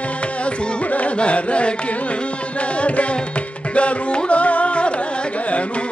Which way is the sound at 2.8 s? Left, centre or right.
Left.